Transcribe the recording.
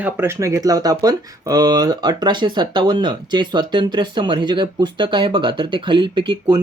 हा प्रश्न घेतला होता आपण. 1857 चे स्वातंत्र्य समर हे जे काही पुस्तक आहे बघा, तर ते खालीलपैकी कोणी